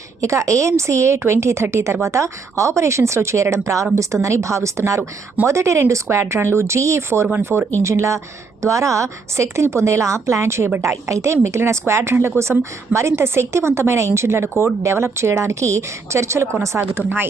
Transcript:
ఇక AMCA 2030 తర్వాత ఆపరేషన్స్లో చేరడం ప్రారంభిస్తుందని భావిస్తున్నారు. మొదటి రెండు స్క్వాడ్రన్లు GE 414 ఇంజిన్ల ద్వారా శక్తిని పొందేలా ప్లాన్ చేయబడ్డాయి. అయితే మిగిలిన స్క్వాడ్రన్ల కోసం మరింత శక్తివంతమైన ఇంజిన్లను కూడా డెవలప్ చేయడానికి చర్చలు కొనసాగుతున్నాయి.